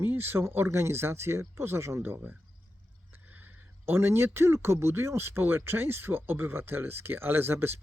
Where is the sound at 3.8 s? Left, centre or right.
Right.